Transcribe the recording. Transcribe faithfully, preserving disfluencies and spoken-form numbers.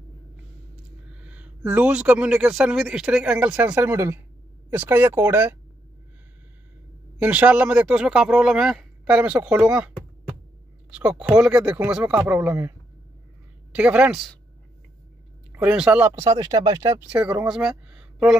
Loose communication with steering angle sensor module, इसका ये code है। इंशाल्लाह मैं देखता हूँ इसमें कहाँ प्रॉब्लम है। पहले मैं इसको खोलूँगा, इसको खोल के देखूँगा इसमें कहाँ प्रॉब्लम है। ठीक है फ्रेंड्स, और इंशाल्लाह आपके साथ step by step share करूँगा इसमें प्रॉब्लम।